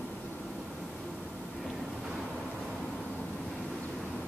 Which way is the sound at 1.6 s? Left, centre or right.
Centre.